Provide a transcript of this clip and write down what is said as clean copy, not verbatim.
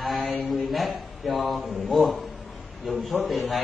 20 mét cho người mua. Dùng số tiền này.